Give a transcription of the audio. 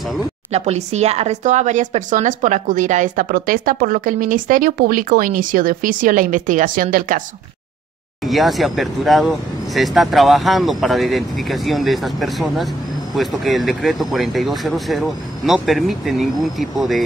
La policía arrestó a varias personas por acudir a esta protesta, por lo que el Ministerio Público inició de oficio la investigación del caso. Ya se ha aperturado, se está trabajando para la identificación de estas personas, puesto que el decreto 4200 no permite ningún tipo de